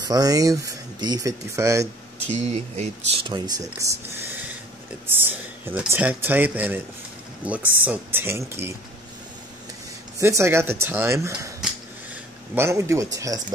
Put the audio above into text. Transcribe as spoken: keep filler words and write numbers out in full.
Five D fifty-five T H twenty-six. It's an attack type and it looks so tanky. Since I got the time, why don't we do a test?